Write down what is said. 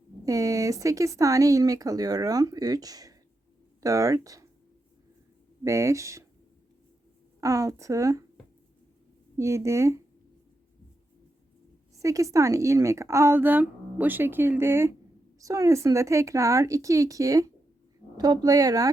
8 tane ilmek alıyorum. 3, 4, 5, 6, 7, 8 tane ilmek aldım. Bu şekilde. Sonrasında tekrar 2 2 toplayarak.